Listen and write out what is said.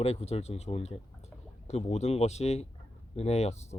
노래 구절 중 좋은 게 그 모든 것이 은혜였소.